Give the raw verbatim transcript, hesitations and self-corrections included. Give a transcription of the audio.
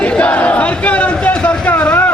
ಸರ್ಕಾರ ಅಂತೆ ಸರ್ಕಾರ.